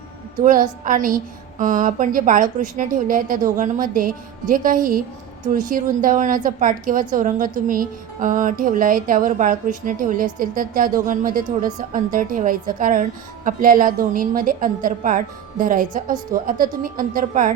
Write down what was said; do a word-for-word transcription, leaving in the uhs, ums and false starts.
तुळस आणि आपण जे बाळकृष्ण ठेवले आहे त्या दोघांमध्ये जे काही तुळशी वृंदावनाचा पाट किंवा चौरंग तुम्ही ठेवला आहे त्यावर बाळकृष्ण ठेवले असतील तर त्या दोघांमध्ये थोडंसं अंतर ठेवायचं, कारण आपल्याला दोन्हींमध्ये अंतरपाट धरायचा असतो. आता तुम्ही अंतरपाट.